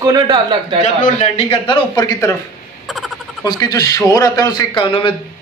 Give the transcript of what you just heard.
को ना डर लगता है। जब वो लैंडिंग करता है ना ऊपर की तरफ, उसके जो शोर आता है उसके कानों में।